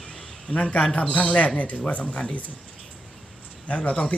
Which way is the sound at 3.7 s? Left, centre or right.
Left.